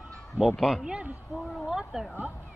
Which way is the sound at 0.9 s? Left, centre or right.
Centre.